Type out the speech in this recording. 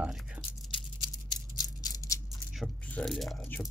Harika. Çok güzel ya. Çok.